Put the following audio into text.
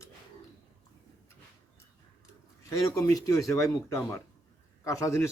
সেই রকম মিষ্টি হয়েছে ভাই মুখটা আমার। কাঁচা জিনিস।